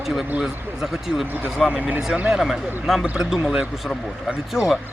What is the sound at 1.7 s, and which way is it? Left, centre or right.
Speech, right.